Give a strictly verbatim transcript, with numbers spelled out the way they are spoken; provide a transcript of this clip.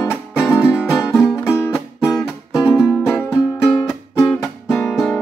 (no speech)